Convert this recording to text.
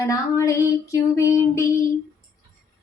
നാളേക്കു വേണ്ടി.